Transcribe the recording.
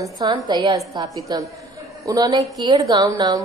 संस्थान तया स्थापितम। उन्होंने केड़गांव नाम